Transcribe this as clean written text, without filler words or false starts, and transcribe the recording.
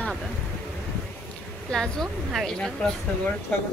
হবে প্লাজো। আর এটা প্লাস সালোয়ার 6।